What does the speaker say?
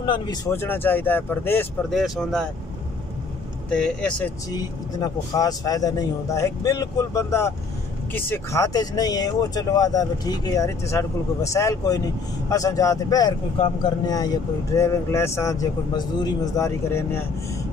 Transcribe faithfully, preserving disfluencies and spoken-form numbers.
उन्होंने भी सोचना चाहिए। परदेस परदेस होंदा है ते इस च इतना कोई खास फायदा नहीं होंदा है। बिल्कुल बंदा किसी खाते च नहीं है, वो चलो आखदा भी ठीक है यार, इत्थे साढ़े कोल कोई वसैल कोई नहीं, असां जा ते बाहर कोई काम करने आं या कोई ड्राइविंग लाइसेंस या कोई मजदूरी मजदारी करने आं।